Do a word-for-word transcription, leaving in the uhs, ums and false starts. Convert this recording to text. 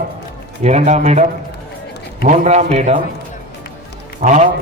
இரண்டாம் இடம். மூன்றாம் இடம் ஆர்.